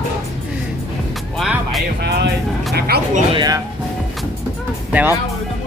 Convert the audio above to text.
Quá bậy rồi ơi, ta khóc luôn rồi à. Đẹp không?